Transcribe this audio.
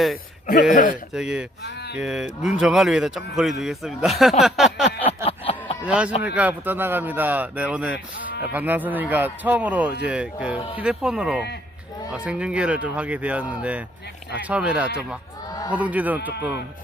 저기 눈 정화를 위해서 조금 거리 두겠습니다. 안녕하십니까, 부따나갑니다. 네, 오늘 박남 선생님과 처음으로 이제 그 휴대폰으로 생중계를 좀 하게 되었는데, 처음이라 좀 막 호동지동 조금.